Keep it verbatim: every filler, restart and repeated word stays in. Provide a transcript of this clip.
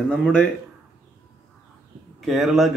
നമ്മുടെ കേരള.